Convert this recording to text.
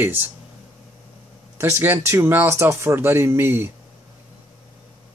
Thanks again to Malistaire for letting me.